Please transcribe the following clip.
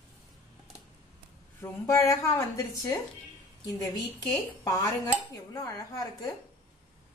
ரொம்ப அழகா வந்துருச்சு இந்த வீட் கேக். பாருங்க எவ்வளோ அழகா இருக்கு.